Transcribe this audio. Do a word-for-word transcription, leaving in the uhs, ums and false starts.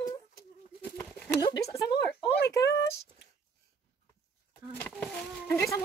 And look, there's some more. Oh my gosh. And there's some